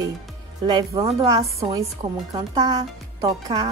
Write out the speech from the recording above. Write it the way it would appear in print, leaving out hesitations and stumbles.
levando a ações como cantar, tocar,